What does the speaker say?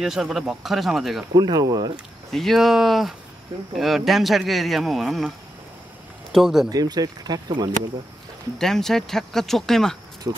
यो सरबाट भर्खरै समातेको। कुन ठाउँमा हो? यो ड्याम साइडको एरियामा भनौँ न। टोक्दैन। ड्याम साइड ठ्याक्क भन्नुपर्दा? ड्याम साइड ठ्याक्क चोकैमा।